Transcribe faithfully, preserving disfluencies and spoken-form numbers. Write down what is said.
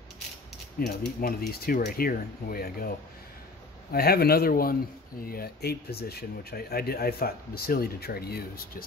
You know, the, one of these two right here, and away I go. I have another one, the uh, eight position, which I, I, did, I thought was silly to try to use, just.